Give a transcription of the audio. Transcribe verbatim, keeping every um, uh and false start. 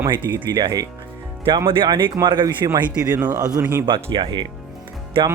माहिती घेतलेली आहे. त्यामध्ये अनेक मार्गाविषयी माहिती देणं अजूनही बाकी आहे. त्या.